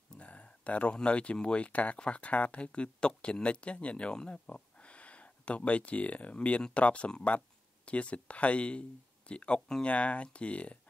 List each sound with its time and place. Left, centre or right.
0.2 s speech: left